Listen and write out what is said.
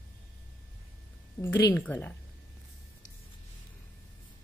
Green color.